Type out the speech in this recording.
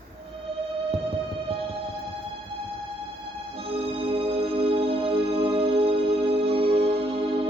(no speech)